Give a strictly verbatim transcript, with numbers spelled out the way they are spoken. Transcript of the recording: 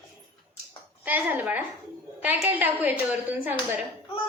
काय झालं बाळा? काय काय टाकू याच्यावरतून सांग बरं.